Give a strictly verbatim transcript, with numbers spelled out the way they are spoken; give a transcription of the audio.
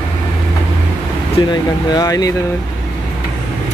Cina ikan. Ya, ini teman-teman.